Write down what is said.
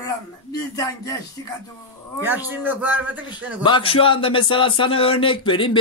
Bizden geçtik hadi. Yaşlığımda görmedim işini. Bak şu anda mesela sana örnek vereyim.